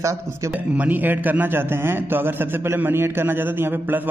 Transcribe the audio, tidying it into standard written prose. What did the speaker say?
साथ उसके बाद मनी ऐड करना चाहते हैं तो अगर सबसे पहले मनी ऐड करना चाहते हैं तो यहाँ पे प्लस।